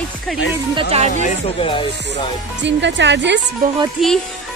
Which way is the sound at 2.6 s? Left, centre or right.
Right.